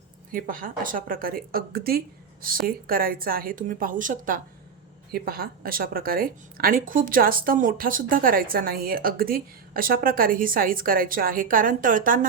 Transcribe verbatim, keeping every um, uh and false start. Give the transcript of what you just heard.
हे पहा, अशा प्रकारे अगदी हे करायचं आहे. तुम्ही पाहू शकता, हे पहा अशा प्रकारे. आणि खूप जास्त मोठासुद्धा करायचा नाही आहे, अगदी अशा प्रकारे ही साईज करायची आहे, कारण तळताना.